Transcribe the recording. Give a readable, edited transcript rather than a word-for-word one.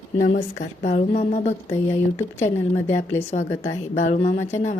नमस्कार, बाळूमामा भक्त या यूट्यूब चॅनलमध्ये आपले स्वागत आहे. बाळूमामाच्या नावाने.